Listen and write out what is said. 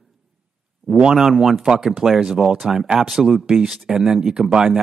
one-on-one fucking players of all time. Absolute beast. And then you combine that